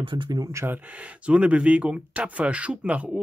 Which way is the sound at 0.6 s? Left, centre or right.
Right.